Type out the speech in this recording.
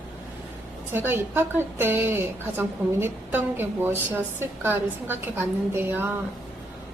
제가 입학할 때 가장 고민했던 게 무엇이었을까를 생각해 봤는데요.